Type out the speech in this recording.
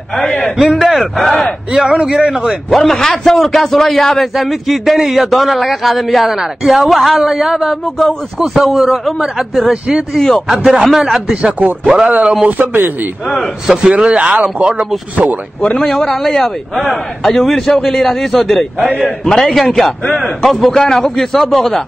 Nin dheer iyo cunug yaray noqdeen. War maxaad sawirkaas ula yaabaysaa? Midkii Deni iyo Doona laga qaaday miyaadan arag? Yaa waxaa la yaabaa mugow isku sawiro Cumar Cabdirashiid iyo Cabdiraxmaan Cabdishakuur. War adeero, Muuse Biixi safiiradii caalamka oo dhan buu isku sawiray. War nimanyan, war aan la yaabay ayuu wiil Shawqi la yidhahda ii soo diray. Maraykanka qof bukaana qofkii soo booqda.